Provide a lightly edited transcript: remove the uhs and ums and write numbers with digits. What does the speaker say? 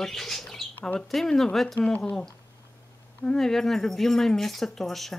А вот именно в этом углу. Ну, наверное, любимое место Тоши.